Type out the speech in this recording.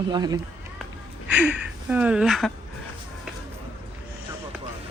Money. Wallah.